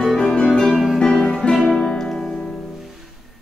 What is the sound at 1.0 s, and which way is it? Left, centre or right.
Music, centre.